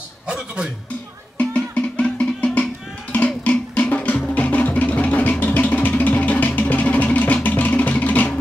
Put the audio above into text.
Harutu mai.